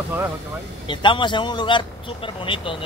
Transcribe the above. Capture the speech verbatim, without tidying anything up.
Estamos en un lugar súper bonito donde